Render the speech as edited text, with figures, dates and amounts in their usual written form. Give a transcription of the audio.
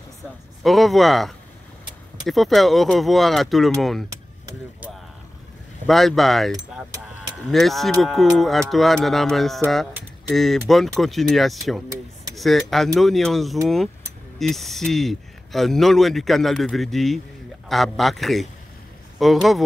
Au revoir. Il faut faire au revoir à tout le monde. Au revoir. Bye bye. Bye bye. Merci beaucoup à toi, Nana Mansa, et bonne continuation. C'est à Nonianzou, ici, non loin du canal de Vridi, à Bakré. Au revoir.